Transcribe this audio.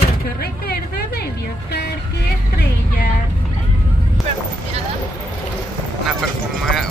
Recuerdo de Bioparque Estrellas. Una